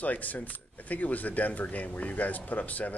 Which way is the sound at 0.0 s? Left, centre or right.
Left.